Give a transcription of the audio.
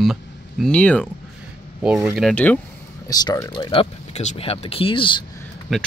New. What we're going to do is start it right up because we have the keys. I'm going to